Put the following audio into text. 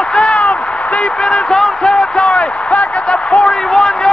Down deep in his own territory, back at the 41-yard.